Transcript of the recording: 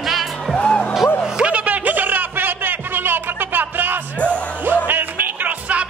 Cada vez que yo rapeo, te lo parto para atrás. El micro sabe.